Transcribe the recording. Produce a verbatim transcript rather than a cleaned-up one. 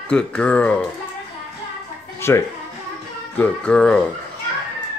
Good girl. Shay. Good girl.